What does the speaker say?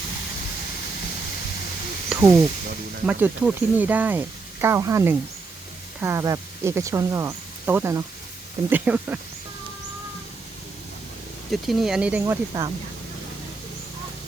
ถูก มาจุดธูปที่นี่ได้ 951 ถ้าแบบเอกชนก็โต๊ดนะเนาะเต็มๆ จุดที่นี่อันนี้ได้งวดที่3